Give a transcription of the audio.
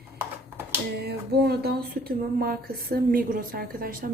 Bu arada sütümün markası Migros arkadaşlar.